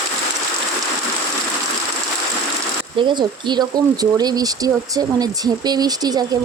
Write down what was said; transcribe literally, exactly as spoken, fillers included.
দেখেছো কীরকম জোরে বৃষ্টি হচ্ছে, মানে ঝেঁপে বৃষ্টি যাকে।